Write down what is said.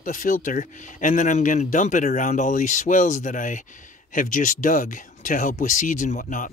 The filter, and then I'm going to dump it around all these swales that I have just dug to help with seeds and whatnot.